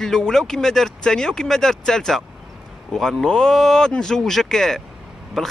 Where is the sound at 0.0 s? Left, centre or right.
Centre.